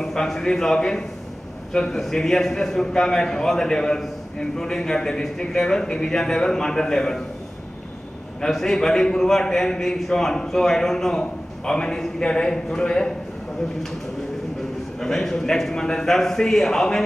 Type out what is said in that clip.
Functionally login. So the seriousness should come at all the levels, including at the district level, division level, mandal level. Now see, Balipurva 10 being shown, so I don't know how many is cleared. Ramesh? Next mandal. Darsi, how many?